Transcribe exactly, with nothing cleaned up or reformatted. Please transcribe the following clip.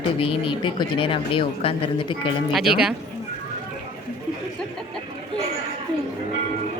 வேண்டிட்டு கொஞ்ச நேரம் அப்படியே உட்காந்துருந்துட்டு கிளம்பிட்டோம். அஜிகா.